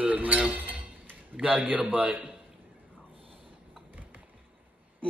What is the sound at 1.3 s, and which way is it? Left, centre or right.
Speech, right.